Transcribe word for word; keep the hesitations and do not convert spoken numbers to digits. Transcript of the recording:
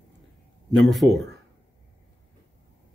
Number four.